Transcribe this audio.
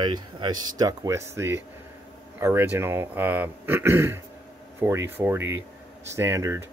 I stuck with the original 40-40 standard.